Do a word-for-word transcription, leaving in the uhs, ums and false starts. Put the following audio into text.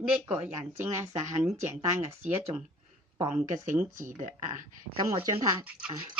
呢個眼睛呢是很簡單嘅，是一種綁嘅繩子的啊。咁我將它啊。